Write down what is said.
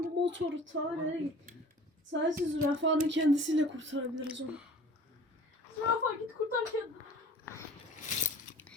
Bu motoru ta nereye gitti? Sadece zürafanın kendisiyle kurtarabiliriz onu. Zürafa, git kurtar kendini.